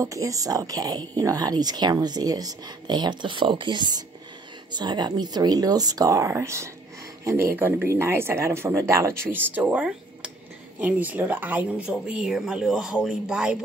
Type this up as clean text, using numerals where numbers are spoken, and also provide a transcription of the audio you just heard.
Focus. Okay. You know how these cameras is. They have to focus. So I got me three little scarves. And they're going to be nice. I got them from the Dollar Tree store. And these little items over here. My little Holy Bible.